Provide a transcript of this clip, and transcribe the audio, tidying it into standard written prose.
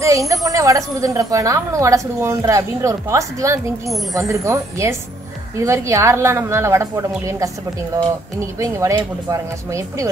இந்த பொண்ணே வடை சுடுதுன்றப்ப நாமளும் வடை சுடுவோன்ற அப்படின்ற ஒரு பாசிட்டிவான திங்கிங் உங்களுக்கு வந்திருக்கும். எஸ், இது வரைக்கும் யாரெல்லாம் நம்மளால வடை போட முடியும்னு கஷ்டப்பட்டீங்களோ இன்னைக்கு போய் இங்கே வடையை போட்டு பாருங்க. சும்மா எப்படி.